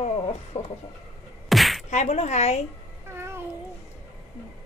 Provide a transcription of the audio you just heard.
हाय बोलो, हाय।